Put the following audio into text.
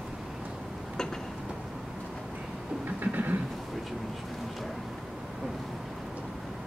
Way too many screens, sorry.